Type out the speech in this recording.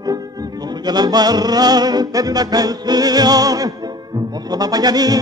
Yo soy el alma errante de una canción, vos sos la mañanita.